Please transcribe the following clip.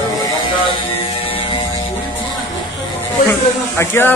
Aquí.